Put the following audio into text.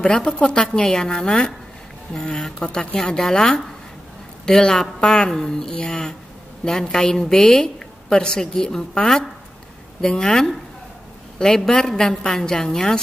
Berapa kotaknya ya, anak-anak? Nah, kotaknya adalah 8 ya. Dan kain B persegi 4 dengan lebar dan panjangnya.